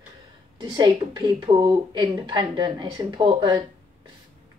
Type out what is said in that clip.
Disabled people independent. It's important.